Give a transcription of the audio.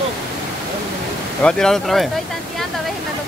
¿Se va a tirar otra vez? Estoy tanteando a ver si me lo